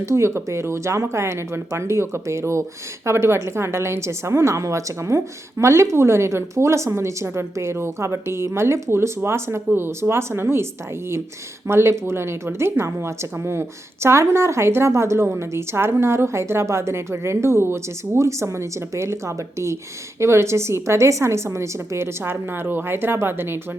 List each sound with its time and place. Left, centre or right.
0.0 s speech: right
11.7 s speech: right